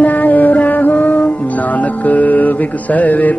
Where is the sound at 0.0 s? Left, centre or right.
Left.